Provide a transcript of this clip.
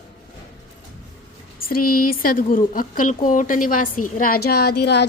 श्री सद्गुरू अक्कलकोट निवासी राजाधिराज.